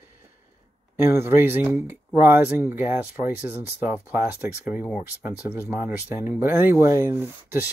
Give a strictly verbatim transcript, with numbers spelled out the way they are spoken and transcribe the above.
And with raising, rising gas prices and stuff, plastic's gonna be more expensive is my understanding. But anyway, and to